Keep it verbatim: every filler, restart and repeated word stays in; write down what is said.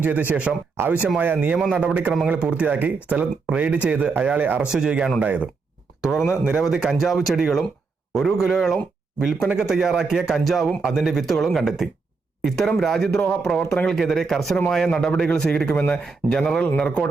ചെയ്ത ശേഷം ആവശ്യമായ നിയമ നടപടിക്രമങ്ങൾ പൂർത്തിയാക്കി സ്ഥലം റെയ്ഡ് ചെയ്ത് അയാളെ അറസ്റ്റ് ചെയ്യുകയാണുണ്ടായത്. തുടർന്ന് നിരവധി കഞ്ചാവ് ചെടികളും ഒരു കിലോയോളം വിൽപ്പനയ്ക്ക് തയ്യാറാക്കിയ കഞ്ചാവും അതിന്റെ വിത്തുകളും കണ്ടെത്തി. ഇത്തരം രാജ്യദ്രോഹ പ്രവർത്തനങ്ങൾക്കെതിരെ കർശനമായ നടപടികൾ സ്വീകരിക്കുമെന്ന് ജനറൽ നർക്കോട്ടിക്.